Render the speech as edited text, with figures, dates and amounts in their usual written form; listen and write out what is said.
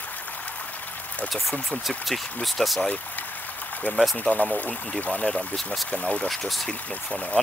Also 75 müsste das sein. Wir messen dann einmal unten die Wanne, dann wissen wir es genau, da stößt hinten und vorne an.